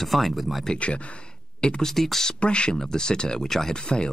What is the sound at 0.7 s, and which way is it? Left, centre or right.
Speech, left.